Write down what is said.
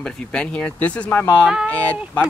But if you've been here, this is my mom and my